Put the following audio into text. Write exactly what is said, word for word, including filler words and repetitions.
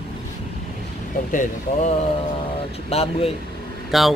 Tổng thể là có ba mươi. Cao.